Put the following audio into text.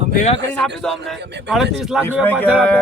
ભેગા કરીને આપી દો અમને. 38 લાખ રૂપિયા પાછળ.